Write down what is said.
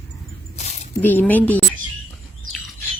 ดีไม่ดี